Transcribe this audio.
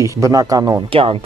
բնականոն կյանք։